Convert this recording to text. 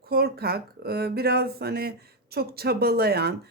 Korkak, biraz hani çok çabalayan.